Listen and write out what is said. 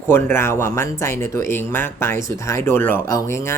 คนเราอะมั่นใจในตัวเองมากไปสุดท้ายโดนหลอกเอาง่ายๆ